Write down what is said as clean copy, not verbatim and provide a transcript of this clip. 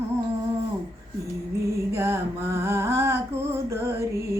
ఇవిగా మాకు దొరి.